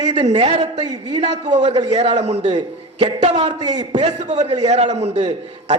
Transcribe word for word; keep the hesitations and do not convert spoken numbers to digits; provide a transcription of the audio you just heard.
செய்து நேரத்தை வீணாக்குபவர்கள் ஏராளம் உண்டு. கெட்ட வார்த்தையை பேசுபவர்கள் ஏராளம் உண்டு.